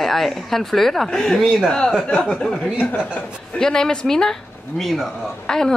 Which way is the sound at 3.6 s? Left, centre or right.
Centre.